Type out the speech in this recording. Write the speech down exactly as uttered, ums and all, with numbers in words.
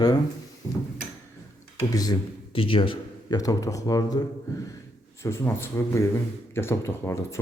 Bu bizim digər yataq otaqlarıdır. Sözün açığı, bu evin yataq otaqları da çox.